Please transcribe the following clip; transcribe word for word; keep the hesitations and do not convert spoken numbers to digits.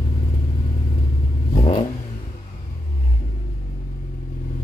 (no speech)